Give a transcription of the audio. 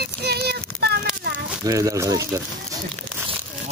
Bana ver. Evet arkadaşlar.